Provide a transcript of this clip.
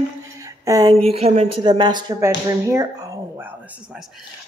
And you come into the master bedroom here. Oh, wow, this is nice.